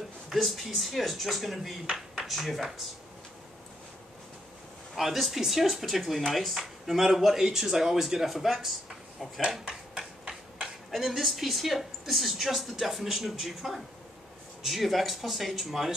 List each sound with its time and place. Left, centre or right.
0.3 s a woman's voice: centre
4.9 s a woman's voice: centre
9.7 s a sound: right
10.9 s a woman's voice: centre